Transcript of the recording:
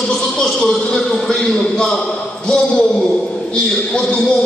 Остаточно розділити Україну на двомовну і одномовну.